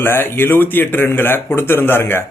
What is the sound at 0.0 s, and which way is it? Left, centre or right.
Speech, left.